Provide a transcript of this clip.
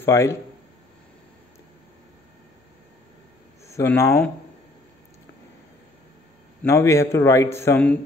File. So now we have to write some